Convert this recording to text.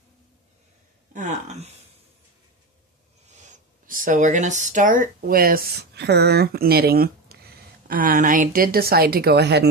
So we're going to start with her knitting. And I did decide to go ahead and